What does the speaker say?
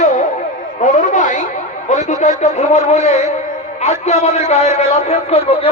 ননর ভাই বলে দু চারটা ঝুমর বলে আজকে আমাদের গায়ের মেলা শেষ করবো।